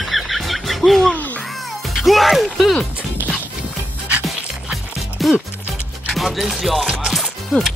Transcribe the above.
哇！啊，真香！